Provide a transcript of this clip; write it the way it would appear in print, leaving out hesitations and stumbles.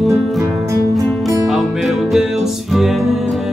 ao meu Deus fiel.